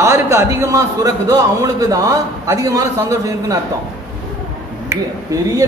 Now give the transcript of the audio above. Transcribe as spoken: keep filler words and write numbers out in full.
யாருக்கு அதிகமா சுரக்குதோ அவனுக்கு தான் அதிகமான சந்தோஷம் இருக்குன்னு அர்த்தம். பெரிய.